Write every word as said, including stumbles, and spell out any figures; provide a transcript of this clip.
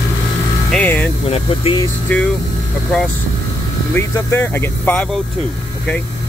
And when I put these two across the leads up there, I get five oh two, okay?